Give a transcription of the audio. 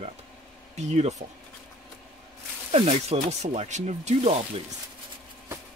Up. Beautiful. A nice little selection of doodobblies.